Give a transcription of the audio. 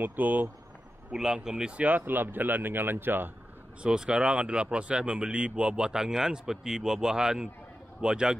Motor pulang ke Malaysia telah berjalan dengan lancar. So sekarang adalah proses membeli buah-buah tangan seperti buah-buahan, buah jagung.